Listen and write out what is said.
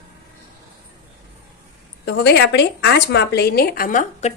તો હવે આપણે આ જ માપ લઈને આમાં કટિંગ.